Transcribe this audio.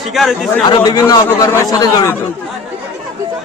আরো বিভিন্ন অপকর্মের সাথে জড়িত।